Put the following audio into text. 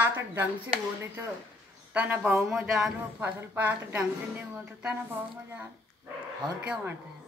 ढंग से बोले तो तना भाव में जालो, फसल पात ढंग से नहीं हो तो तना भाव में जालो, और क्या होता है।